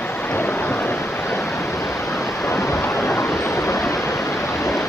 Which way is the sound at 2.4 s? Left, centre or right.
Left.